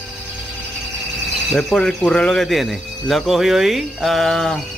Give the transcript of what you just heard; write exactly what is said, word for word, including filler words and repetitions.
¿Ves por el currelo que tiene? Lo ha cogido ahí a...